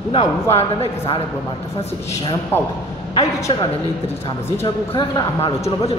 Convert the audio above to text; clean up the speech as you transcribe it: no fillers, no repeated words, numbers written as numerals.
ခုန Wolverhampton နဲ့ကစားတဲ့ပွဲမှာ defensive ရမ်းပေါက်တယ်။အဲ့ဒီတစ်ချက်ကလည်းလေးသတိထားမယ်။ဇင်ချန်ကိုခဏခဏအမှားလို့ကျွန်တော်ပြောချင်